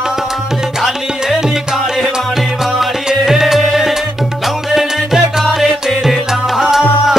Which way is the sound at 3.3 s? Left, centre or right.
Centre.